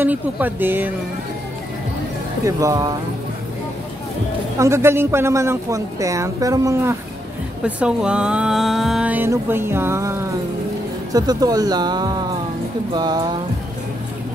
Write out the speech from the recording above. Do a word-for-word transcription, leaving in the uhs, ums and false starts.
Ganito pa din. Diba? Ang gagaling pa naman ng content, pero mga pasaway, ano ba yan? Sa totoo lang, diba?